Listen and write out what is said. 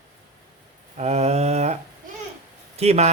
ที่มา